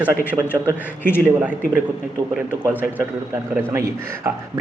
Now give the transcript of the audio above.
160, 175 ही जी level आहे ती break होत नाही तोपर्यंत कॉल साईडचा ट्रेड प्लॅन करायचा नाही. हा.